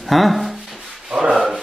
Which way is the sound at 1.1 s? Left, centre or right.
Right.